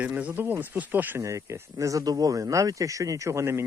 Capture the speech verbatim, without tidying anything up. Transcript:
Незадоволення, спустошення якесь, незадоволення, навіть якщо нічого не міняється.